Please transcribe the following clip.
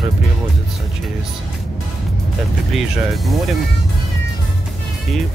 Привозятся через, приезжают морем и